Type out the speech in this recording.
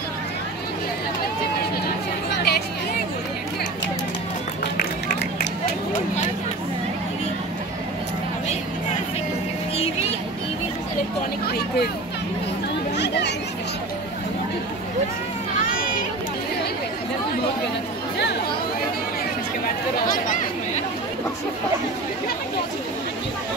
EV is electronic vehicle.